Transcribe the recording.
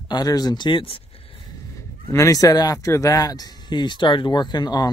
Udders and teats. And then he said after that, he started working on